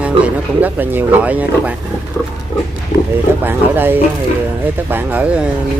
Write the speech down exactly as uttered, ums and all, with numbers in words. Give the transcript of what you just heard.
Ăn thì nó cũng rất là nhiều loại nha các bạn. Thì các bạn ở đây thì các bạn ở.